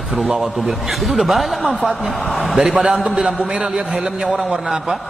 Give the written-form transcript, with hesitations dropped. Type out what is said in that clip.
Astagfirullah wa atubu ilaih. Itu udah banyak manfaatnya. Daripada antum di lampu merah lihat helmnya orang warna apa.